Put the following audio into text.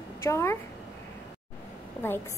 jar, like